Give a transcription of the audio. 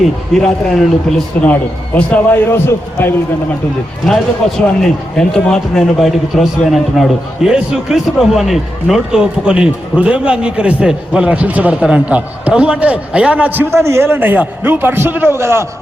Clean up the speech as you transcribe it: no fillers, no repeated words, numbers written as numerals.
ఈ రాత్రి ఆయన నిన్ను పిలుస్తున్నాడు. వస్తావా ఈరోజు? బైబిల్ గ్రంథం అంటుంది, నా యొద్దకు వచ్చేవాడిని ఎంత మాత్రం నేను బయటకు త్రోసివేయను అంటున్నాడు. యేసు క్రీస్తు ప్రభు అని నోటితో ఒప్పుకొని హృదయంలో అంగీకరిస్తే వాళ్ళు రక్షించబడతారంట. ప్రభు అంటే అయ్యా నా జీవితాన్ని ఏలండి అయ్యా, నువ్వు పరిశుద్ధుడవు కదా.